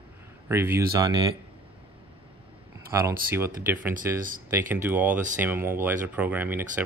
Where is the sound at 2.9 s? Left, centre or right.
Centre.